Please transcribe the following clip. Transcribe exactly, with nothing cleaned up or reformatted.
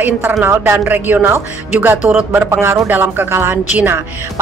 Internal dan regional juga turut berpengaruh dalam kekalahan Cina.